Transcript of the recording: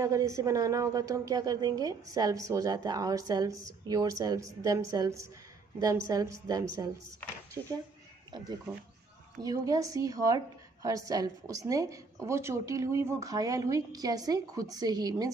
अगर इसे बनाना होगा तो हम क्या कर देंगे, सेल्फ्स हो जाता है, ourselves, yourselves, themselves, themselves, themselves, ठीक है। अब देखो ये हो गया she hurt her self, उसने वो चोटिल हुई, वो घायल हुई, कैसे, खुद से ही, मीन्स।